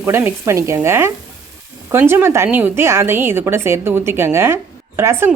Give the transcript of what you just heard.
கூட மிக்ஸ் பண்ணிக்கோங்க. கொஞ்சமாக தண்ணி ஊற்றி அதையும் இது கூட சேர்த்து ஊற்றிக்கோங்க. ரசம்.